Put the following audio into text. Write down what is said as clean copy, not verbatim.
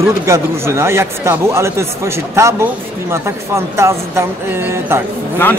Druga drużyna, jak w Tabu, ale to jest właśnie Tabu w klimatach fantasy, tam, tak.